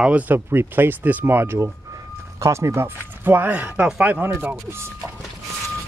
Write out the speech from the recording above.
I was to replace this module, cost me about $500.